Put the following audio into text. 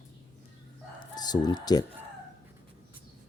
07